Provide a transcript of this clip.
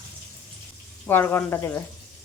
গরগন্ডা দেবে।